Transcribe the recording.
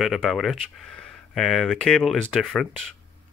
Bit about it. The cable is different.